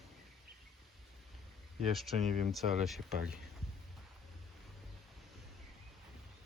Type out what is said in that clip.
Jeszcze nie wiem co, ale się pali.